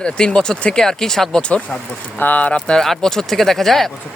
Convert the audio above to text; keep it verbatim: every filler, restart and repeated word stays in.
তিন বছর থেকে আর কি সাত বছর, সাত বছর। আর আপনার আট বছর থেকে দেখা যায়। বছর।